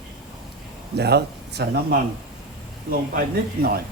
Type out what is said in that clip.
แล้วใส่น้ำมันลงไปนิดหน่อย